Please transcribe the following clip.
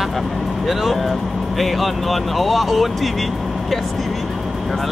You know? Yeah. Hey, on our own TV, Kess TV.